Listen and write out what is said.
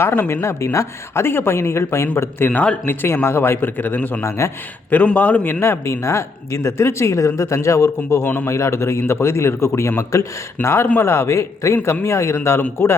காரணம் என்ன அப்படின்னா, அதிக பயணிகள் பயன்படுத்தினால் நிச்சயமாக வாய்ப்பு இருக்கிறதுன்னு சொன்னாங்க. பெரும்பாலும் என்ன அப்படின்னா, இந்த திருச்சியிலிருந்து தஞ்சாவூர், கும்பகோணம், மயிலாடுதுறை இந்த பகுதியில் இருக்கக்கூடிய மக்கள் நார்மலாகவே ட்ரெயின் கம்மியாக இருந்தாலும் கூட